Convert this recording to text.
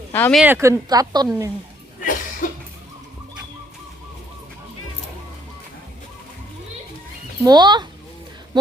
เอามีน่ะขึ้นตัดต้นหนึ่ง หมู